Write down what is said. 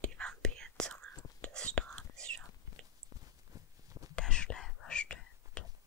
Die Vampirzunge des Strahles schafft. Der Schläfer stöhnt.